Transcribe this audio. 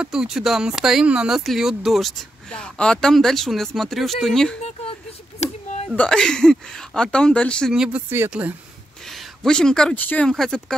Тучу, да, мы стоим, на нас льет дождь. Да. А там дальше я смотрю, что не... На кладбище поснимать. Да. А там дальше небо светлое. В общем, короче, что я вам хотела показать.